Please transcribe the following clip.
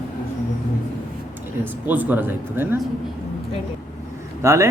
Pose করা যায় তো, তাই না? তাহলে।